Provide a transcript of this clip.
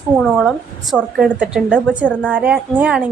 സ്പൂണോളം സൊർക്ക എടുത്തിട്ടുണ്ട്. ഇപ്പോൾ ചെറുനാരങ്ങയാണെങ്കിൽ.